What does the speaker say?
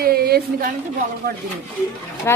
వేసిన కానీ నుంచి బొగలు పడుతుంది.